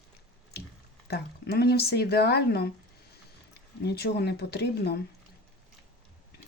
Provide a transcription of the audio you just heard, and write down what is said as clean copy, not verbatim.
Так, ну мені все ідеально, нічого не потрібно.